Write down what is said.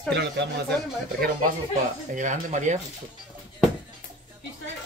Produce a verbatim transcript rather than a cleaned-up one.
Mira lo que vamos a hacer. Me trajeron vasos para el grande María.